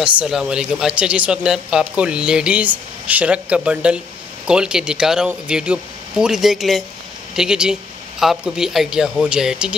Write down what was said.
अस्सलाम वालेकुम। अच्छा जी, इस वक्त मैं आपको लेडीज़ श्रग का बंडल खोल के दिखा रहा हूँ, वीडियो पूरी देख लें, ठीक है जी, आपको भी आइडिया हो जाए, ठीक है।